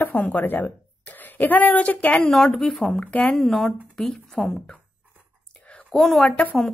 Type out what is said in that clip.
Form করা যাবে। এখানে রয়েছে can not be formed, can not be formed, কোন ওয়ার্ডটা ফর্ম।